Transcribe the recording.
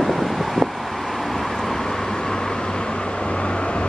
(no speech)